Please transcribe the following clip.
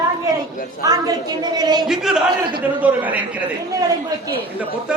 வேலை. ஆண்களுக்கு என்ன வேலை? இங்குதான் எனக்கு தினந்தோறும் வேலை இருக்கிறது. என்ன வேலை உங்களுக்கு? இந்த.